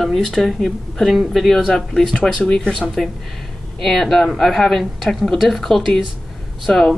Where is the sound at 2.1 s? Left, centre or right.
Centre.